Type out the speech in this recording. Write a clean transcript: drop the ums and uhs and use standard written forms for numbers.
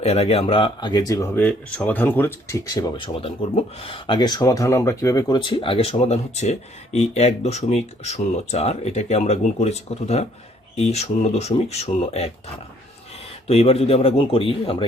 এর আগে আমরা আগে যেভাবে সমাধান করেছি ঠিক সেভাবে সমাধান করব। আগের সমাধান আমরা কিভাবে করেছি? আগের সমাধান হচ্ছে এই 1.04, এটাকে আমরা গুণ করেছি কত ধারা? এই 0.01 ধারা। তো এবার যদি আমরা গুণ করি, আমরা